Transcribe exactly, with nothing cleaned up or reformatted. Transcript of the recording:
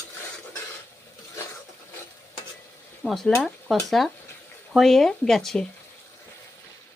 মশলা কষা হয়ে গেছে।